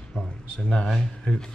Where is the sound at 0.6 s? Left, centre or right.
Centre.